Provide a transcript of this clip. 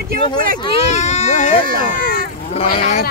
Llevo por aquí. No es ella.